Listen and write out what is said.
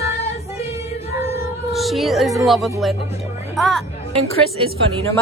She is in love with Landon Gilmore. And Chris is funny, no matter.